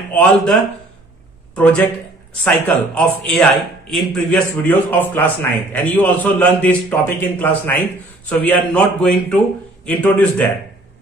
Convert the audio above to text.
All the project cycle of AI in previous videos of class 9, and you also learned this topic in class 9, so we are not going to introduce that.